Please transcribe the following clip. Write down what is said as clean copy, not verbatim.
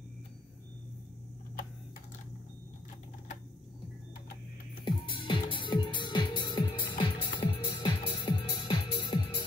(no speech)